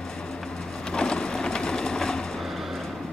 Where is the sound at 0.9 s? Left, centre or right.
Left.